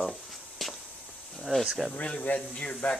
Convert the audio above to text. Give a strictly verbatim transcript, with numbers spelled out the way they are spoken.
That's got really we hadn't geared back.